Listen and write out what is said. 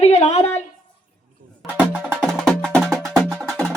ஆனால்.